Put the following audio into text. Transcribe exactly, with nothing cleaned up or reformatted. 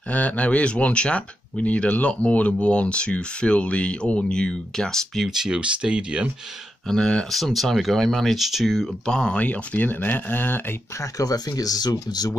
Uh, now here's one chap. We need a lot more than one to fill the all-new Gas Buteo Stadium. And uh, some time ago I managed to buy off the internet uh, a pack of, I think it's